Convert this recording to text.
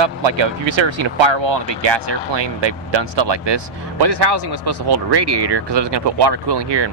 Up like if you've ever seen a firewall on a big gas airplane, they've done stuff like this. But this housing was supposed to hold a radiator because I was going to put water cooling here and